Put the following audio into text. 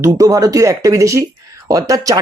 দুটো ভারতীয় একটা বিদেশি, অর্থাৎ।